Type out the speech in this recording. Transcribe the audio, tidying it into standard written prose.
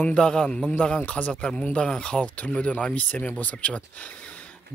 Мыңдаған, мыңдаған қазақтар, мыңдаған халық түрмеден амнистиямен босап шығады.